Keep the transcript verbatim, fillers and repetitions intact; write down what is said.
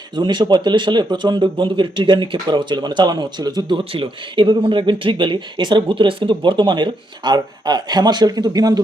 যে উনিশশো পঁয়তাল্লিশ সালে প্রচণ্ড বন্দুকের ট্রিগার নিক্ষেপ করা হচ্ছিল, মানে চালানো হচ্ছিল, যুদ্ধ হচ্ছিল। এভাবে মনে রাখবেন ট্রিগ ভ্যালি। এছাড়া গুতেরেস কিন্তু বর্তমানের, আর হ্যামারশেল্ড কিন্তু বিমান।